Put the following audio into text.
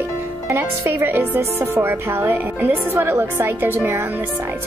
My next favorite is this Sephora palette, and this is what it looks like. There's a mirror on this side.